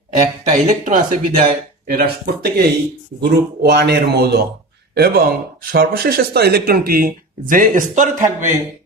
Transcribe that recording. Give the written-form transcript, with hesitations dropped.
একটা ইলেকট্রন আছে বিধায় এরা প্রত্যেকেই গ্রুপ 1 এর মৌল। এবং সর্বশেষ স্তর ইলেকট্রনটি যে স্তরে থাকবে।